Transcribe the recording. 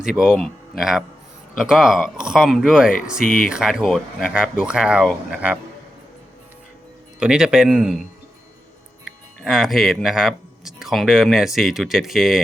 30 โอห์มนะครับ แล้วก็คร่อมด้วย C คาโทดนะครับ ดูค่าเอานะครับ ตัวนี้จะเป็น R plate นะครับ ของเดิมเนี่ย 4.7K